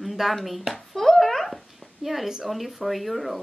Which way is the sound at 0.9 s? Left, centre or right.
Centre.